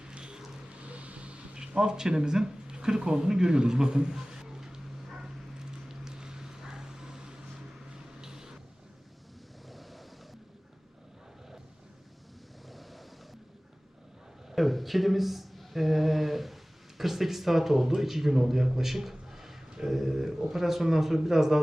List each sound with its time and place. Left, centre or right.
0.0 s vehicle: right
0.8 s vehicle: right
1.5 s a sound: right
8.2 s vehicle: right
9.6 s vehicle: centre
12.6 s waves: centre
14.5 s a sound: centre
17.0 s a man's voice: centre